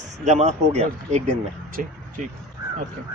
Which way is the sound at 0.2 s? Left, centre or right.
Right.